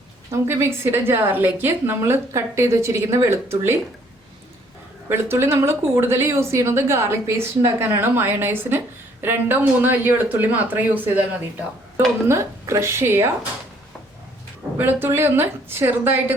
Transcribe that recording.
നമുക്ക് മിക്സിയുടെ ജാറിലേക്ക് നമ്മൾ കട്ട് ചെയ്ത് വെച്ചിരിക്കുന്ന വെളുത്തുള്ളി നമ്മൾ കൂടുതൽ യൂസ് ചെയ്യുന്നത് ഗാർലിക് പേസ്റ്റ് ഉണ്ടാക്കാനാണ്. മയോണൈസിന് രണ്ടോ മൂന്നോ വലിയ വെളുത്തുള്ളി മാത്രം യൂസ് ചെയ്താൽ മതി കേട്ടോ. ഒന്ന് ക്രഷ് ചെയ്യുക. വെളുത്തുള്ളി ഒന്ന് ചെറുതായിട്ട്.